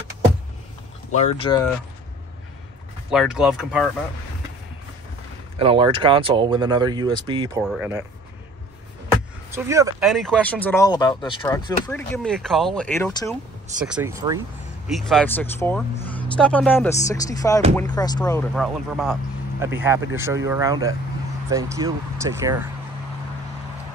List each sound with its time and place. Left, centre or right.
1.4 s speech: centre
3.1 s speech: centre
5.6 s speech: centre
7.6 s speech: centre
9.5 s speech: centre
13.8 s speech: centre
14.9 s speech: centre
18.5 s speech: centre